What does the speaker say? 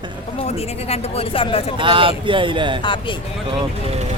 അപ്പൊ മോദിനൊക്കെ കണ്ടു ഒരു സന്തോഷത്തിലല്ലേ? ഹാപ്പി ആയില്ലേ? ഹാപ്പിയായി. ഓക്കെ.